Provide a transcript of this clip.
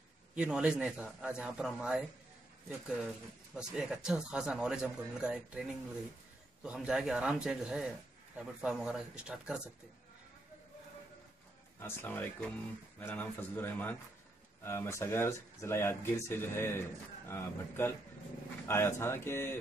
ये नॉलेज नहीं था। आज यहाँ पर हम आए, एक बस एक अच्छा खासा नॉलेज हमको मिल गया, एक ट्रेनिंग मिल गई, तो हम जाके आराम से जो है रैबिट फार्म वगैरह स्टार्ट कर सकते हैं। अस्सलाम वालेकुम, मेरा नाम फजलुर रहमान, मैं सगर ज़िला यादगीर से जो है भटकल आया था कि।